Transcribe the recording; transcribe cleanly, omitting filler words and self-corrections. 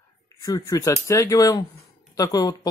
Чуть-чуть оттягиваем такой вот.